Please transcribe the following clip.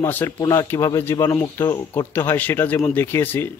মাছের পোনা কিভাবে জীবাণুমুক্ত করতে হয় সেটা যেমন দেখিয়েছি,